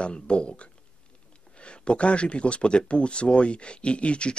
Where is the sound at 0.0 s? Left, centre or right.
Left.